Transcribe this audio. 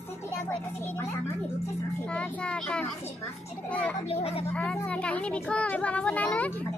এতিয়া আকৌ এইটো টিপি দিলে। আচ্ছা, এইটো আকৌ ব্লু হৈ যাব। আচ্ছা, কাহিনী বিষম এইবোৰ আমাৰ নাই নহয়।